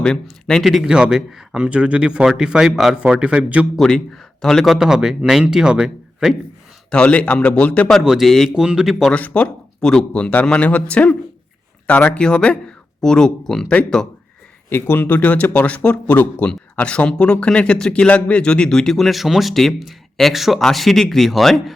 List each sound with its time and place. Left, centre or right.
0.0 s speech: centre
0.6 s speech: centre
3.8 s speech: centre
6.9 s a man's voice: left
8.0 s speech: centre
9.1 s a man's voice: left
9.8 s speech: centre
10.1 s a man's voice: left
12.2 s speech: centre
14.7 s a man's voice: left
16.5 s speech: centre